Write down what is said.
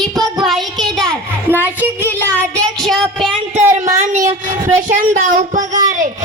दीपक भाई केदार, नाशिक जिल्हा अध्यक्ष पॅन्थर माननीय प्रशांत भाऊ पगारे.